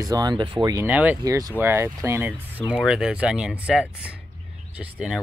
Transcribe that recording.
On before you know it. Here's where I planted some more of those onion sets, just in a